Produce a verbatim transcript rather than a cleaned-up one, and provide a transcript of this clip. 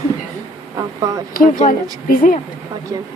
Ah, Kim faul? Biz mi yaptık? Hakem.